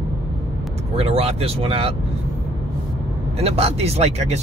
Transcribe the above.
We're gonna rock this one out. And about these, like, I guess